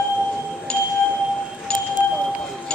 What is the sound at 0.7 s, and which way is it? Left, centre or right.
Music, centre.